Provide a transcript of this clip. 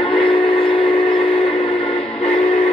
(no speech)